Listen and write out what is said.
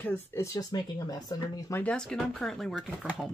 Because it's just making a mess underneath my desk, and I'm currently working from home.